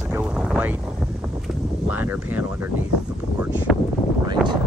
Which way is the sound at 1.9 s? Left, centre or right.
Centre.